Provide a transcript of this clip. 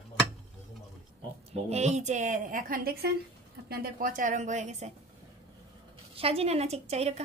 এই যে এখন দেখছেন আপনাদের পচা আরম্ভ হয়ে গেছে। 사진 하나 찍자. 이렇게.